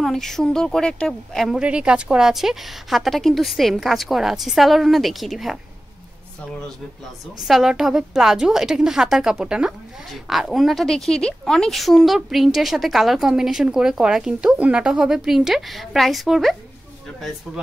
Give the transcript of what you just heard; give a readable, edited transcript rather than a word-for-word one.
অনেক সুন্দর করে একটা এমব্রয়ডারি কাজ করা আছে, হাতাটা কিন্তু সেম কাজ করা আছে। সালোয়ার না দেখিয়ে দিই ভাইয়া। সালোয়ার আসবে প্লাজো, সালোয়ারটা হবে প্লাজো, এটা কিন্তু হাতার কাপড়টা না। আর ওড়নাটা দেখিয়ে দিই, অনেক সুন্দর প্রিন্টের সাথে কালার কম্বিনেশন করে করা, কিন্তু ওড়নাটা হবে প্রিন্টের। প্রাইস পড়বে? প্রাইস পড়বে।